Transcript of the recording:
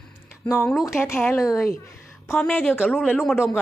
น้องลูกแท้ๆเลย พ่อแม่เดียวกับลูกเลยลูกมาดมก่อน